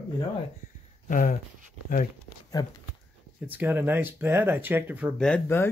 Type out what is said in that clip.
You know, it's got a nice bed. I checked it for bed bugs.